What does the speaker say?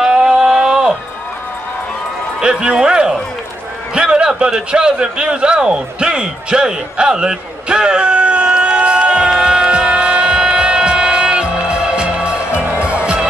If you will, give it up for the Chosen Few's own DJ Alan King!